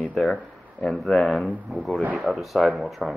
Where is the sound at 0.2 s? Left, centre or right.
Centre.